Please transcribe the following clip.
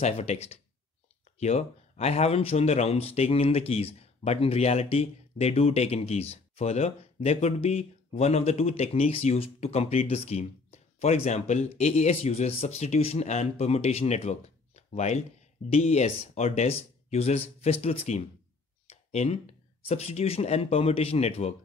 Ciphertext. Here, I haven't shown the rounds taking in the keys, but in reality, they do take in keys. Further, there could be one of the two techniques used to complete the scheme. For example, AES uses substitution and permutation network, while DES or DES uses Feistel scheme. In substitution and permutation network,